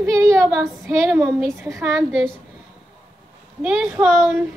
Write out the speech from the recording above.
Video was helemaal misgegaan, dus dit is gewoon.